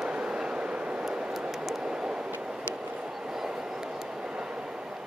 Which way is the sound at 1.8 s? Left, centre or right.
Centre.